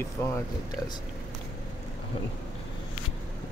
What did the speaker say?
Font, it does.